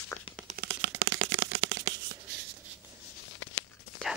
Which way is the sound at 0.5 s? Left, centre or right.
Right.